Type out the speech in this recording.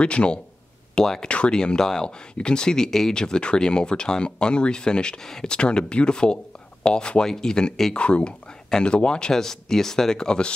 Original black tritium dial. You can see the age of the tritium over time, unrefinished. It's turned a beautiful off-white, even ecru, and the watch has the aesthetic of a